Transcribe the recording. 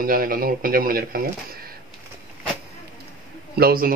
முந்தானையில் வந்து உங்களுக்கு கொஞ்சம் முடிஞ்சிருக்காங்க. ப்ளவுஸ் வந்து.